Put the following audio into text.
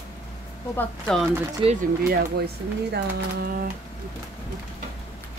호박전 부칠 준비하고 있습니다.